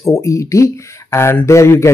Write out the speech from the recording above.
OET, and there you get